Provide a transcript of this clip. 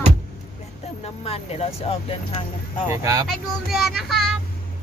แวะเติมน้ำมันเดี๋ยวเราจะออกเดินทางกันต่อ โอเคครับ ไปดูเรือนะครับ